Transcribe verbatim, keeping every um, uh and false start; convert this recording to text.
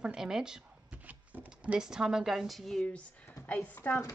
Image. This time I'm going to use a stamp.